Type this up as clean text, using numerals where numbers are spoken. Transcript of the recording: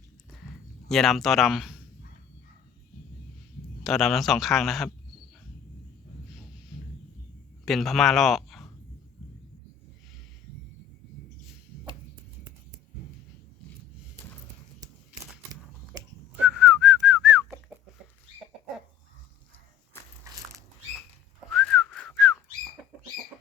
ยาดำต่อดำ ต่อดำทั้งสองข้างนะครับ เป็นพม่าล่อ